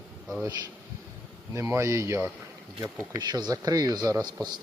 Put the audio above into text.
Але ж немає як. Я поки що закрию, зараз поставлю.